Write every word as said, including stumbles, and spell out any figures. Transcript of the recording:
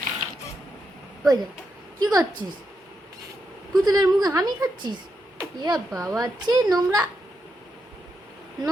ওই দেখ, কি করছিস? পুতুলের মুখে হামি খাচ্ছিস? ইয়া বাবা, ছি নোংরা।